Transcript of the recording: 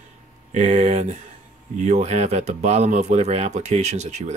And you'll have at the bottom of whatever applications that you would